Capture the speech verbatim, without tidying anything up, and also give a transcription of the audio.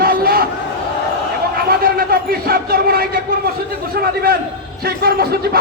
ইনশাআল্লাহ। এবং আমাদের নেতা পীর সাহেব চরমোনাই যে কর্মসূচি ঘোষণা দিবেন, সেই কর্মসূচি।